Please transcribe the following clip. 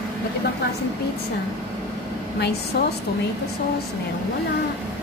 Iba't ibang klaseng pizza. May sauce, tomato sauce, merong wala.